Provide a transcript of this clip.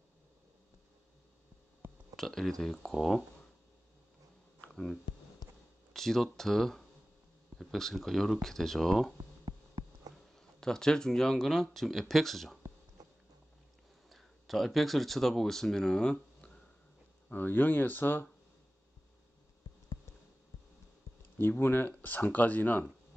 자, 이렇게 되어 있고, 그러면 g dot fx니까 이렇게 되죠. 자, 제일 중요한 거는 지금 fx죠. 자, fx를 쳐다보고 있으면은 0에서 2분의 3까지는.